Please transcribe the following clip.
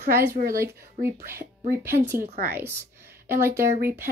Cries were like repenting cries, and like they're